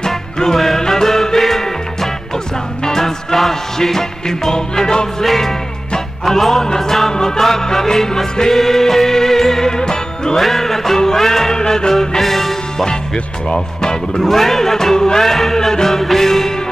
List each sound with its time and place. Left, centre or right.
0.5 s music: centre
3.0 s music: centre
4.3 s speech: centre
5.2 s music: centre
7.3 s music: centre
9.7 s music: left
10.3 s music: centre
11.5 s music: left
12.2 s music: centre
12.8 s speech: left
14.2 s speech: centre
15.7 s music: centre